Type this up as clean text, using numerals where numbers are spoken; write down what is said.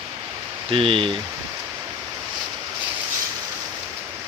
Di.